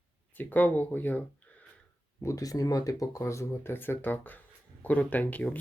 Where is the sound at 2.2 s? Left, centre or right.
Left.